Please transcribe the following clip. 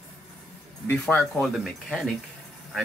Before I call the mechanic, I